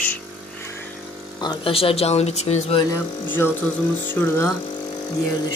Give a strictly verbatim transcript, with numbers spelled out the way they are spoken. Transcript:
Arkadaşlar canlı bitkimiz böyle. Jeotozumuz şurada. Diğeri de.